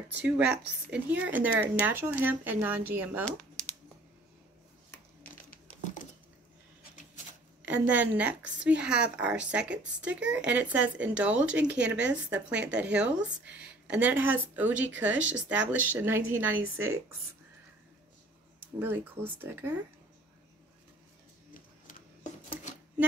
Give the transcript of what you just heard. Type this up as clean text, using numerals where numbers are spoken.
Two wraps in here, and they're natural hemp and non-GMO. And then next we have our second sticker, and it says Indulge in Cannabis, the plant that heals. And then it has OG Kush, established in 1996. Really cool sticker.